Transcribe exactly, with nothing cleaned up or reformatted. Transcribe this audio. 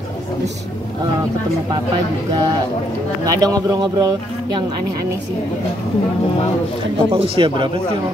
Terus uh, ketemu papa juga, nggak ada ngobrol-ngobrol yang aneh-aneh sih. Papa usia berapa sih?